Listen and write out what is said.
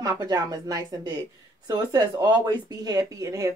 My pajama is nice and big. So it says always be happy and it has